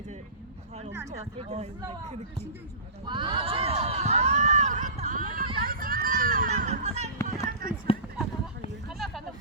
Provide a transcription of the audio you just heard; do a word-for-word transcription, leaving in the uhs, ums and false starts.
이제 발 엄청 아플 때가 있는데 그 느낌.